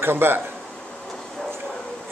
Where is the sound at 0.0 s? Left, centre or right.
Right.